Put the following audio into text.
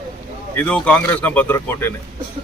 ಇದು ಕಾಂಗ್ರೆಸ್ನ ಭದ್ರಕೋಟೆನೆ.